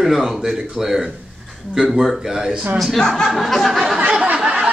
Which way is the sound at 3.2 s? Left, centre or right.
Centre.